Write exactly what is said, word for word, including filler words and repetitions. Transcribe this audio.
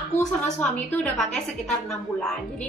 Aku sama suami itu udah pakai sekitar enam bulan. Jadi